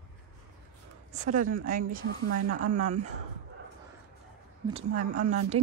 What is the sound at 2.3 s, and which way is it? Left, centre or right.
Speech, right.